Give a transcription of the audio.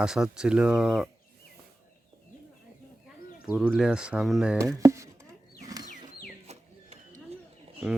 আসার ছিল পুরুলিয়ার সামনে।